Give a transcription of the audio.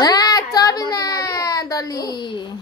ए चबिना दली।